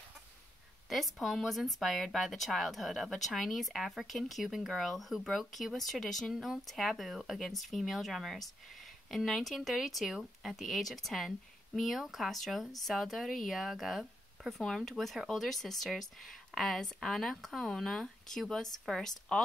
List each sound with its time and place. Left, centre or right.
0.8 s speech: centre
6.3 s speech: centre